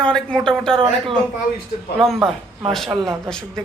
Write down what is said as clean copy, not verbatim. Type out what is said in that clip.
অনেক মোটা মোটা আর অনেক লম্বা মাশাআল্লাহ। দর্শক।